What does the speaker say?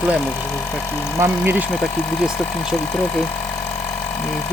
Problemów, żeby taki, mieliśmy taki 25-litrowy.